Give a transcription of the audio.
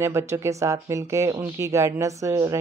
बच्चों के साथ मिलके उनकी गाइडेंस।